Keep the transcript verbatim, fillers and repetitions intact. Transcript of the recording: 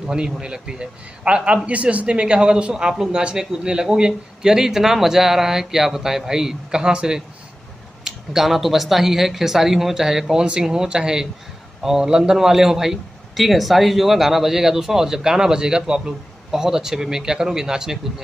ध्वनि होने लगती है। अब इस स्थिति में क्या होगा दोस्तों, आप लोग नाचने कूदने लगोगे कि अरे इतना मज़ा आ रहा है, क्या बताएं भाई, कहाँ से गाना तो बजता ही है, खेसारी हो चाहे पवन सिंह हो चाहे और लंदन वाले हो भाई, ठीक है, सारी चीज़ों का गाना बजेगा दोस्तों। और जब गाना बजेगा तो आप लोग बहुत अच्छे वे में क्या करोगे, नाचने कूदने।